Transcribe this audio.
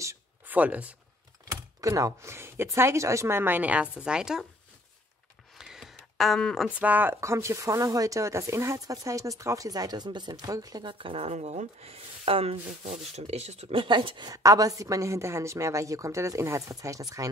Voll ist. Genau. Jetzt zeige ich euch mal meine erste Seite. Und zwar kommt hier vorne heute das Inhaltsverzeichnis drauf. Die Seite ist ein bisschen vollgekleckert, keine Ahnung warum. Das war bestimmt ich, das tut mir leid. Aber es sieht man ja hinterher nicht mehr, weil hier kommt ja das Inhaltsverzeichnis rein.